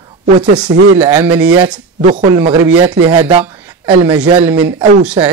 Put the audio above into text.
وتسهيل عمليات دخول المغربيات لهذا المجال من أوسع.